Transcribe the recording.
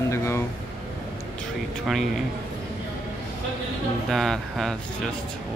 IndiGo 320 that has just